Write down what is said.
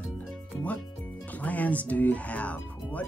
What plans do you have?